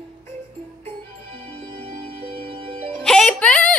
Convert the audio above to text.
Hey, Boo!